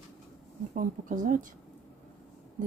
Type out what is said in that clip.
Як вам показати?